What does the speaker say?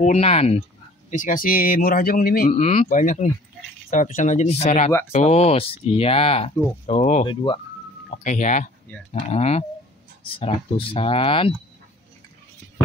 Punan. Ini kasih murah aja Bang Dimi. Banyak nih. 100-an aja nih. 100, iya. Tuh. Tuh. Ada dua. Oke ya. Ya. 100-an.